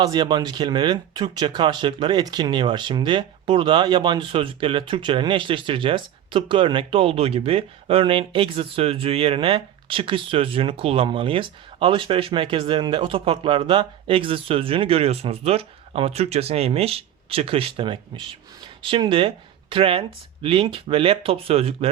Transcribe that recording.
Bazı yabancı kelimelerin Türkçe karşılıkları etkinliği var şimdi. Burada yabancı sözcüklerle Türkçelerini eşleştireceğiz. Tıpkı örnekte olduğu gibi. Örneğin exit sözcüğü yerine çıkış sözcüğünü kullanmalıyız. Alışveriş merkezlerinde, otoparklarda exit sözcüğünü görüyorsunuzdur. Ama Türkçesi neymiş? Çıkış demekmiş. Şimdi trend, link ve laptop sözcükleri.